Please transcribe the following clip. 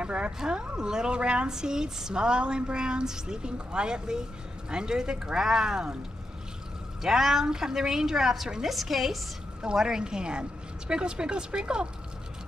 Remember our poem? Little round seeds, small and brown, sleeping quietly under the ground. Down come the raindrops, or in this case, the watering can. Sprinkle, sprinkle, sprinkle.